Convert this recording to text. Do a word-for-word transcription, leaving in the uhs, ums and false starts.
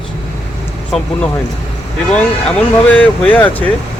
সম্পূর্ণ হয়নি এবং এমনভাবে হয়ে আছে।